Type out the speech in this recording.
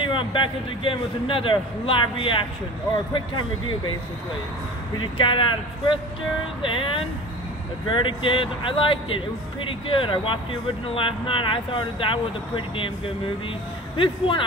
I'm back again with another live reaction, or a quick time review basically. We just got out of Twisters and the verdict is I liked it. It was pretty good. I watched the original last night. I thought that was a pretty damn good movie. This one,